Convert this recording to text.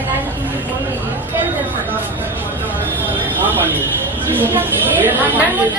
ঠান্ডার মধ্যে।